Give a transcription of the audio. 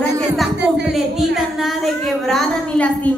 Que estás completita, nada de quebrada ni lastimada.